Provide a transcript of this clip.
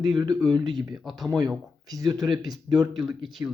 Devirde öldü gibi. Atama yok. Fizyoterapist 4 yıllık 2 yıllık.